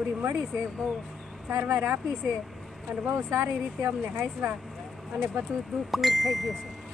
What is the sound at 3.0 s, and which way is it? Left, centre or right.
Speech, right.